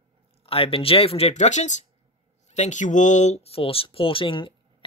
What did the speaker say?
I've been Jay from Jade Productions. Thank you all for supporting.